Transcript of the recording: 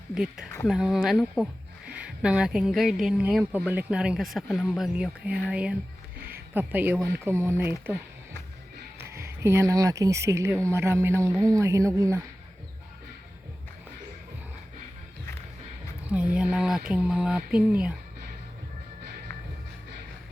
Update ng ano ko, ng aking garden. Ngayon, pabalik na rin kasi ako ng Baguio. Kaya ayan, papaiwan ko muna ito. Yan ang aking sili. O, marami ng bunga, hinog na. Ayan ang aking mga pinya.